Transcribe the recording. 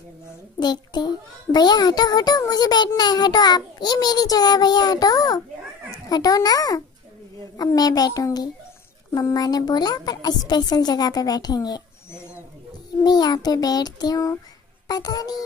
देखते हैं, भैया हटो हटो, मुझे बैठना है, हटो आप, ये मेरी जगह है भैया, हटो हटो ना, अब मैं बैठूंगी। मम्मा ने बोला पर स्पेशल जगह पे बैठेंगे। मैं यहाँ पे बैठती हूँ, पता नहीं।